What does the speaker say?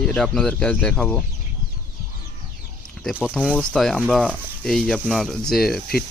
এটা আপনাদেরকে আজ দেখাবো। তো প্রথম অবস্থায় আমরা এই আপনার যে ফিড।